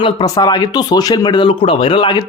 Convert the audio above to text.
ಪ್ರಸಾರ ಆಗಿತ್ತು, ಸೋಷಿಯಲ್ ಮೀಡಿಯಾದಲ್ಲೂ ಕೂಡ ವೈರಲ್ ಆಗಿತ್ತು.